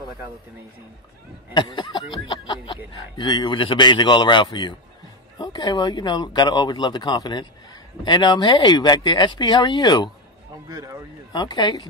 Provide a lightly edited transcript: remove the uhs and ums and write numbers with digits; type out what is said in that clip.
Like I looked amazing, and it was really, really good night. It was just amazing all around for you. Okay, well, you know, got to always love the confidence. And hey, back there, SP, how are you? I'm good. How are you? Okay, it's